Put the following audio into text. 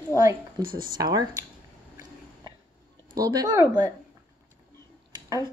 Like, This is sour. A little bit. A little bit.